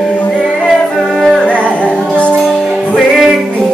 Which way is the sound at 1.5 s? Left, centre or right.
Left.